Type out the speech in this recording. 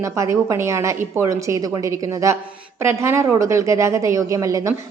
പതിവ് പണിയാണ് ഇപ്പോഴും ചെയ്തുകൊണ്ടിരിക്കുന്നത്. പ്രധാന റോഡുകൾ ഗതാഗത യോഗ്യമല്ലെന്നും.